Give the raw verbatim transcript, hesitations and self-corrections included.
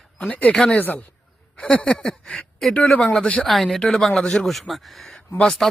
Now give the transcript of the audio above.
মানে এখানে জাল। এটা হলো বাংলাদেশের আইন, এটা হলো বাংলাদেশের ঘোষণা। বাস।